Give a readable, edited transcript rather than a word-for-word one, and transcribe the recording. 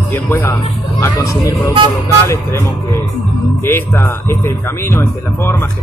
Y después a consumir productos locales. Creemos que este es el camino, esta es la forma.